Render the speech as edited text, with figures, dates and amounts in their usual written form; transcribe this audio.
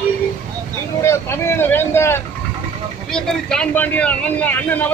எங்களுடைய தமிழின வேந்தர் உயர்திரு ஜான் பாண்டியன் அண்ணன்.